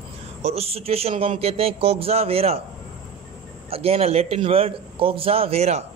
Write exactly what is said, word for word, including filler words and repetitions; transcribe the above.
और उस सिचुएशन को हम कहते हैं coxa vara। Again a Latin word, coxa vara।